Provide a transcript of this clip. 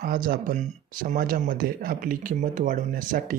आज आपण समाजामध्ये आपली किंमत वाढवण्यासाठी.